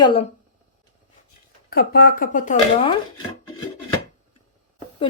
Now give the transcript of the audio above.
Kapağı kapatalım.